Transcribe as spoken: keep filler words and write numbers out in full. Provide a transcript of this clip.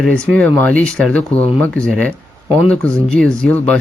Resmi ve mali işlerde kullanılmak üzere on dokuzuncu yüzyıl.